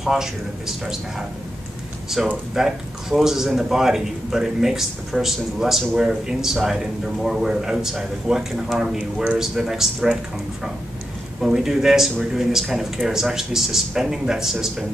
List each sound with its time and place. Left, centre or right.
0.0 s a man's voice: centre
2.2 s a man's voice: centre
8.9 s speech: right
9.4 s a man's voice: centre
11.4 s a man's voice: centre